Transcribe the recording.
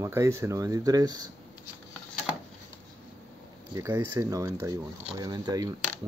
Acá dice 93 y acá dice 91. Obviamente hay un